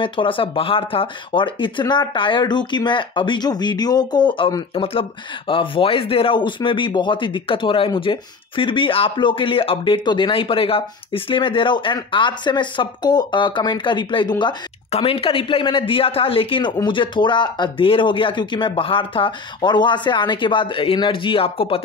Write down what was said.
थोड़ा सा बाहर था और इतना टायर्ड हूँ कि मैं अभी जो वीडियो को मतलब वॉइस दे रहा हूँ उसमें भी बहुत ही दिक्कत हो रहा है मुझे। फिर भी आप लोगों के लिए अपडेट तो देना ही पड़ेगा, इसलिए मैं दे रहा हूँ। एंड आज से मैं सबको कमेंट का रिप्लाई दूंगा। कमेंट का रिप्लाई मैंने दिया था लेकिन मुझे थोड़ा देर हो गया क्योंकि मैं बाहर था और वहां से आने के बाद एनर्जी आपको पता।